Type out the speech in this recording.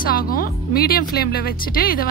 ஆகும். மீடியம் ஃப்ளேமில் வச்சுட்டு இதை